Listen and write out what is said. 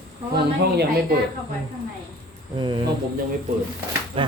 เพราะว่า ห้องยังไม่เปิด เข้าไปข้างใน ห้องผมยังไม่เปิด นะ